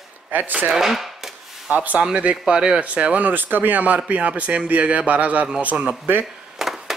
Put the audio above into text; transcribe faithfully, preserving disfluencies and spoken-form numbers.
H seven आप सामने देख पा रहे हो एच सेवन, और इसका भी M R P यहाँ पे सेम दिया गया है बारह हज़ार नौ सौ नब्बे।